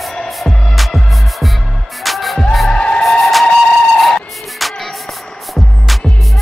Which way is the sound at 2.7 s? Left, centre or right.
Left.